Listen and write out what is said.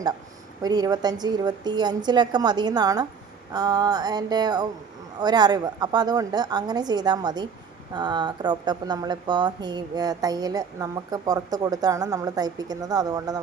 ഒരു 25 25-ലൊക്കെ മതിയെന്നാണ് എന്റെ ഒരറിവ്. അപ്പോൾ അതുകൊണ്ട് അങ്ങനെ ചെയ്താൽ മതി. ക്രോപ്പ് ടോപ്പ് നമ്മളിപ്പോൾ ഈ തയ്യൽ നമുക്ക് പുറത്ത് കൊടുത്താണ് നമ്മൾ തയ്പ്പിക്കുന്നത്. അതുകൊണ്ട്.